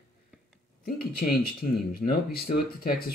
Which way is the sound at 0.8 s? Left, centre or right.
Left.